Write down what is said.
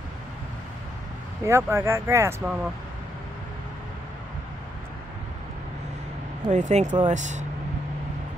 Yep, I got grass, Mama. What do you think, Louis?